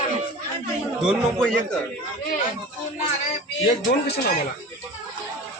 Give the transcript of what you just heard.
दोन नको, एक. एक दोन कशाला आम्हाला?